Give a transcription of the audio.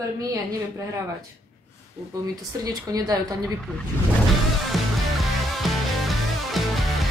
Ja neviem prehrávať, lebo mi to srdiečko nedajú tam nevypnúť.